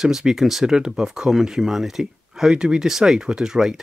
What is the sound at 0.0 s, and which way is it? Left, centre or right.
Speech, centre.